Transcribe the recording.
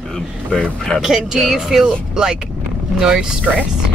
I'm very proud of Do you feel like no stress?